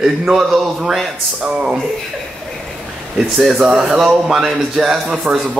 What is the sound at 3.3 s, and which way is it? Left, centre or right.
Speech, centre.